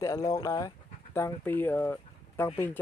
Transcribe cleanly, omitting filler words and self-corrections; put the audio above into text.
តាក់លោកដែរតាំងពី។